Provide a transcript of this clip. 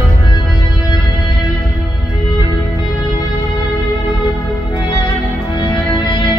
(no speech)